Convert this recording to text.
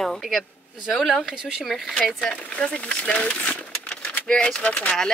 Ik heb zo lang geen sushi meer gegeten dat ik besloot weer eens wat te halen.